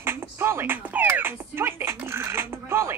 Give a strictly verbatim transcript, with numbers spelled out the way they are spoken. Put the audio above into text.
Pull it. Twist it. Pull it.